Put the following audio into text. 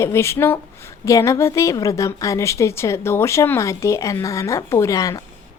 വിഷ്ണു ഗണപതി വ്രതം അനുഷ്ഠിച്ച് ദോഷം മാറ്റി എന്നാണ് പുരാണം.